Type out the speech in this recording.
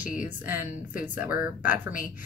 Cheese and foods that were bad for me.